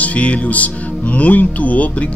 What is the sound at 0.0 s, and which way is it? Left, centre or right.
Speech, left.